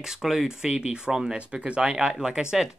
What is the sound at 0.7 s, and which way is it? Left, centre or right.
Speech, right.